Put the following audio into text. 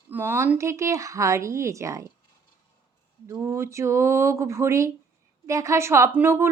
মন থেকে হারিয়ে যায়। দু চোখ ভরে দেখা স্বপ্নগুলো।